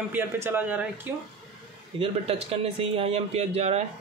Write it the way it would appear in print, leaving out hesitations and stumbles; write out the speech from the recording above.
Ampere पे चला जा रहा है। क्यों? इधर पे टच करने से ही हाई एम्पियर जा रहा है।